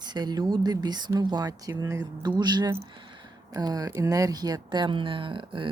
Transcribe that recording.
Люди біснуваті, в них дуже енергія темна.